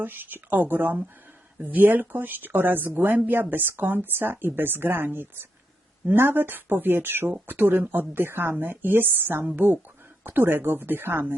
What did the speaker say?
Ogrom, wielkość oraz głębia bez końca i bez granic. Nawet w powietrzu, którym oddychamy, jest sam Bóg, którego wdychamy.